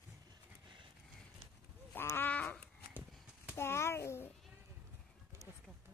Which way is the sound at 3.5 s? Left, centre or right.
Left.